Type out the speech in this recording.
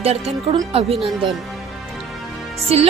विद्यार्थ्यांकडून अभिनंदन. सिल्लोड.